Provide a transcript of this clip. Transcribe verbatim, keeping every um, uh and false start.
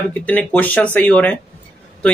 कितने क्वेश्चन सही हो रहे हैं। तो।